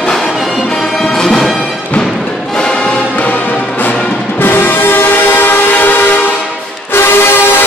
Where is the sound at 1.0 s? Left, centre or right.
Centre.